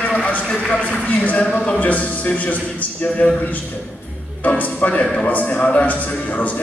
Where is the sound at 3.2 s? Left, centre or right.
Left.